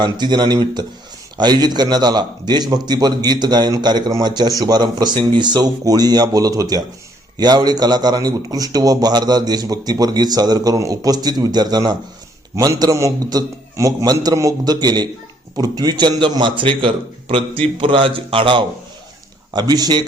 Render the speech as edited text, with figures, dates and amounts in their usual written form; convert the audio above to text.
क्रांती दिनानिमित्त आयोजित करण्यात आला. देशभक्तीपर गीत गायन कार्यक्रमाच्या शुभारंभ प्रसंगी सौ कोळी या बोलत होत्या. यावेळी कलाकारांनी उत्कृष्ट व बहारदार देशभक्तीपर गीत सादर करून उपस्थित विद्यार्थ्यांना मंत्रमुग्ध केले. पृथ्वीचंद माचरेकर, प्रदीपराज आढाव, अभिषेक.